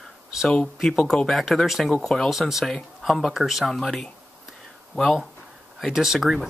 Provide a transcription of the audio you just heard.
So people go back to their single coils and say, humbuckers sound muddy. Well, I disagree with